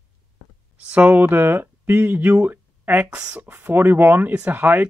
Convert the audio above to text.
So the BUX41 is a high